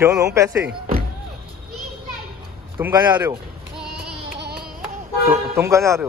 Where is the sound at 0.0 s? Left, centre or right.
Centre.